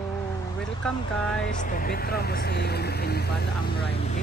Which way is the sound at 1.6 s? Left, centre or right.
Left.